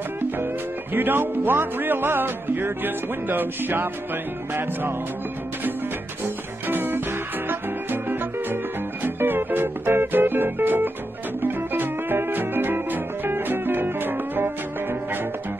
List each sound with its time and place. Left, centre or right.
0.9 s speech: right
6.7 s music: right